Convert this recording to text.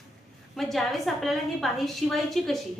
मग ज्यावेळेस आपल्याला ही बाही शिवायची कशी?